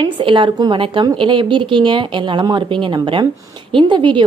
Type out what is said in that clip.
Friends எல்லாருக்கும் வணக்கம். எல்லாம் எப்படி இருக்கீங்க? எல்லாம் நலமாக இருப்பீங்க நம்புகிறேன். இந்த வீடியோ.